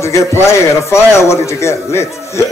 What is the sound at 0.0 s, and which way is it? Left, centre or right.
Speech, left.